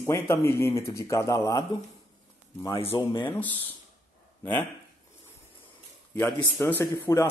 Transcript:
50 milímetros de cada lado, mais ou menos, né? E a distância de furação.